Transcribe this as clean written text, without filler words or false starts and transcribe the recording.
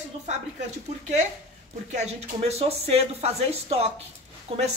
Do fabricante, por quê? Porque a gente começou cedo a fazer estoque.